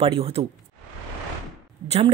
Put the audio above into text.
પાડ્યું હતું.